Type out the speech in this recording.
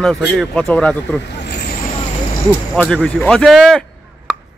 छ कि यो कचौरा जत्रो। ऊ अझै गइसक्यो, अझै।